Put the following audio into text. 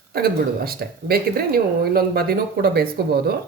ತೆಗೆದ್ಬಿಡೋದು ಅಷ್ಟೇ. ಬೇಕಿದ್ದರೆ ನೀವು ಇನ್ನೊಂದು ಬದಿನೂ ಕೂಡ ಬೇಯಿಸ್ಕೋಬೋದು.